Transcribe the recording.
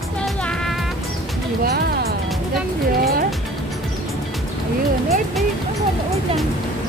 Wow, that's your... Ayun. Wait, wait, wait lang.